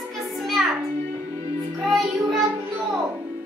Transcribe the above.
Смят в краю родном.